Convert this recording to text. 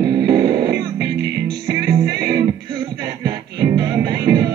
She's gonna say, who's that knocking on my door?